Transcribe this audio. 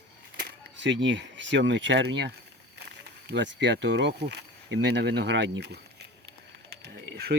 Сьогодні 7 червня 25 року, і ми на винограднику. Що